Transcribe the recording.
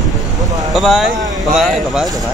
Bye bye. Bye bye. Bye bye. Bye bye.